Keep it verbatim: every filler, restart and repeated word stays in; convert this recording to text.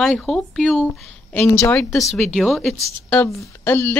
I hope you enjoyed this video. It's a, a little